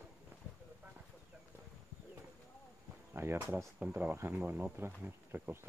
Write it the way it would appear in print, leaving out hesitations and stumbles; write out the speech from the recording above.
Allá atrás están trabajando en otra reconstrucción.